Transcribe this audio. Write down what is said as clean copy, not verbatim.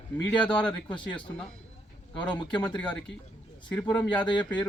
Media ద్వారా request చేస్తున్నా గౌరవ ముఖ్యమంత్రి గారికి, సిరిపురం యాదయ్య పేరు.